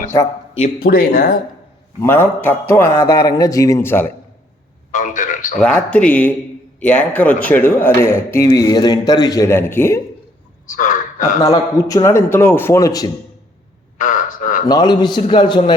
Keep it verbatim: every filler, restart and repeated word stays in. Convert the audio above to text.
త- ఎప్పుడైనా మనం తత్వం ఆధారంగా జీవించాలి. అంతేనండి స్వామి. రాత్రి యాంకర్ వచ్చాడు, అదే టీవీ ఏదో ఇంటర్వ్యూ చేయడానికి. స్వామి. అతను అలా కూర్చున్నాడు. ఇంతలో ఫోన్ వచ్చింది. ఆ, ఆ. నాలుగు మిస్డ్ కాల్స్ ఉన్నాయి.